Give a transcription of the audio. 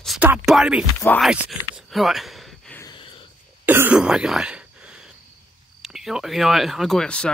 Stop biting me, flies! Alright. Oh my god. You know what? I'm going outside.